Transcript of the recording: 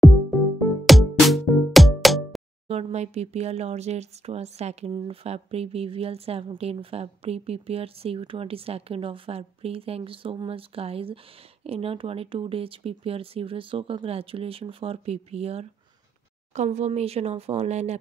Got my PPR lodged it's 2nd February, BVL 17 February, PPR received 22nd of February. Thank you so much guys. In a 22 days PPR received, so congratulations for PPR. Confirmation of online.